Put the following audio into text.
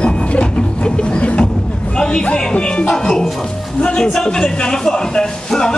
Ma gli fermi! A cosa? Alle zampe del pianoforte! La